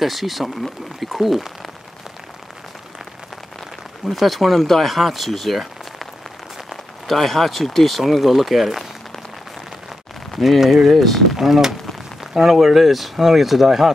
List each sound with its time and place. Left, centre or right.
0.0 s speech: centre
4.1 s speech: centre
7.1 s speech: centre
10.3 s speech: centre
11.0 s speech: centre
11.3 s speech: centre